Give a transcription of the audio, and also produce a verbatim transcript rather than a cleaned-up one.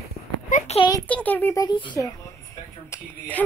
Okay, I think everybody's here.